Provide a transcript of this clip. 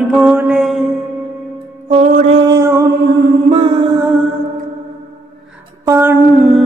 বলে ওরে উন্মাদ।